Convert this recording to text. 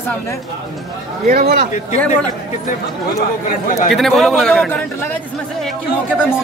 सामने ये बोला, कितने भोलों को लगा करंट लगा, जिसमें से एक की मौके पे मौत।